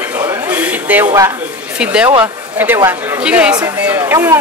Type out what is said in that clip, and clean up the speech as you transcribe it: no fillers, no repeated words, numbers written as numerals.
Fideuá. Fideuá? Fideuá. O que que é isso? É um